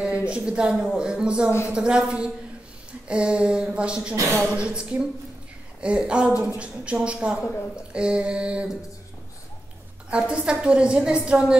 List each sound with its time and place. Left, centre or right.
0.0 s a woman's voice: centre
4.1 s a woman's voice: right
4.6 s a woman's voice: centre
10.0 s a woman's voice: centre